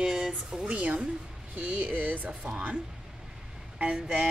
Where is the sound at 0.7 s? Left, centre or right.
Right.